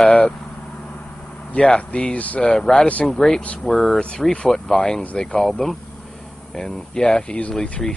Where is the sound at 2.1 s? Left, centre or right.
Left.